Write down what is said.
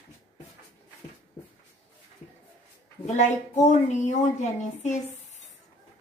Gluconeogenesis.